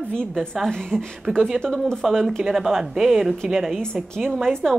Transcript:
Vida, sabe? Porque eu via todo mundo falando que ele era baladeiro, que ele era isso, aquilo, mas não.